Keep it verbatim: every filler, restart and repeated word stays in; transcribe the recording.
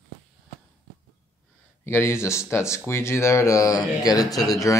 You gotta use this, that squeegee there to Yeah. get it to the drain.